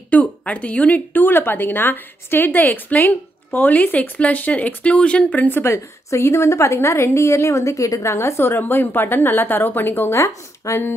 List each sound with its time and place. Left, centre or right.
0.1 s speech: left
5.5 s a woman's voice: left
6.0 s a woman's voice: left
10.1 s speech: left